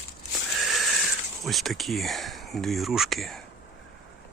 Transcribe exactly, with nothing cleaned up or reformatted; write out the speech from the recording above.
Ось такі дві грушки.